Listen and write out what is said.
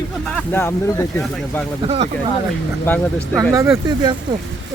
না, আপনারও দেখতেছি না, বাংলাদেশ থেকে, বাংলাদেশ থেকে। বাংলাদেশ থেকে দেখতো।